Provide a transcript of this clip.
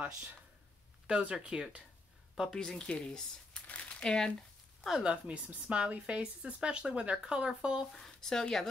Gosh, those are cute. Puppies and kitties. And I love me some smiley faces, especially when they're colorful. So yeah,